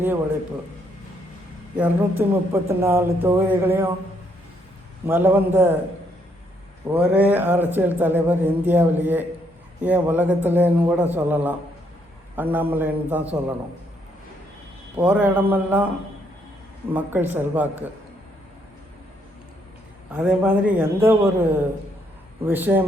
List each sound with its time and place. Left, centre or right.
1.7 s speech: centre
5.0 s speech: centre
6.8 s speech: centre
14.9 s speech: centre
16.9 s speech: centre
20.1 s speech: centre